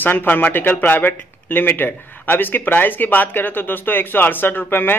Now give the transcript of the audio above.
Sun pharmaceutical private limited. अब इसकी price की बात करें तो दोस्तों 168 रुपये में।